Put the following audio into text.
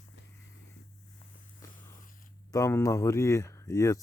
Там на горі є.